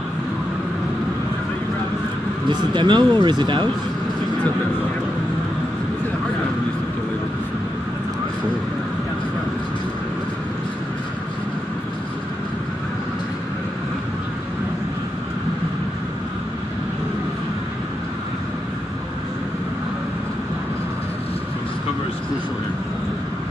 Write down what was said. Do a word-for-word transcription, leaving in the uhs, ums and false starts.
Is this a demo or is it out? It's a demo. I released it later this summer. Cool. So this cover is crucial here.